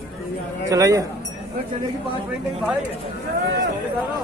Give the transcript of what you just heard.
चलाइए।